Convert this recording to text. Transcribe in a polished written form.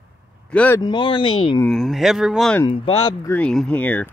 Good morning, everyone. Bob Green here.